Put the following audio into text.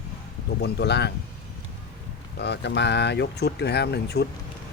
ตัวบนตัวล่าง ก็จะมายกชุดนะครับหนึ่งชุด